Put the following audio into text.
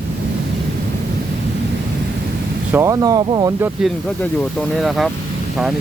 สน.พหลโยธินก็จะอยู่ตรงนี้นะครับสถานี